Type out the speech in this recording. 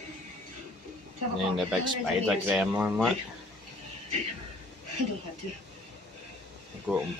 And then the big spider gremlin, look. I don't have to. Got him.